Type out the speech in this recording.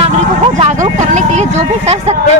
नागरिकों को जागरूक करने के लिए जो भी कर सकते।